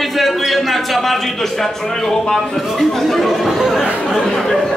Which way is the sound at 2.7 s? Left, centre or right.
Centre.